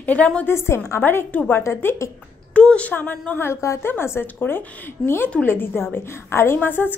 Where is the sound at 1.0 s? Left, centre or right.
Left.